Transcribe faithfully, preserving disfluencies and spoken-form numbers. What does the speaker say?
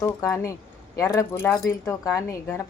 కానీ, ఎర్ర గులాబీలతో కానీ.